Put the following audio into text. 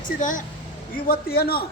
ಇದೆ. ಇವತ್ತು ಏನು.